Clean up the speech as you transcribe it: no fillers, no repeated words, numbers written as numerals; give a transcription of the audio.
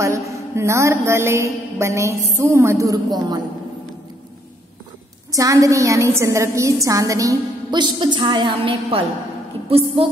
नर गले बने सुमधुर कोमल। चांदनी यानी चंद्र की चांदनी, पुष्प छाया में पल, पुष्पों।